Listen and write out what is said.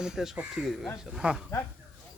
সব ঠিক হয়ে যাবে ইনশাল্লাহ। হ্যাঁ।